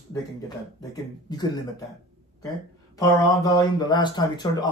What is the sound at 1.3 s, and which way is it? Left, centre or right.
Speech, centre.